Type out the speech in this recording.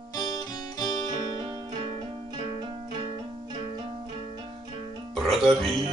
Протопи.